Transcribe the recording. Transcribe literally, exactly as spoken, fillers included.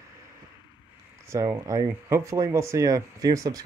So I hopefully will see a few subscribers.